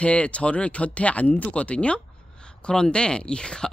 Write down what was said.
저를 곁에 안 두거든요. 그런데 얘가